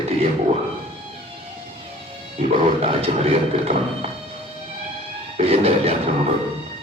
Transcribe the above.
തിരിയാൻ പോവാ. ഇവളോട് കാണിച്ച നെറുകേട് തിരുത്തണം. വിജയന്റെ കല്യാണത്തിന് മുമ്പ്.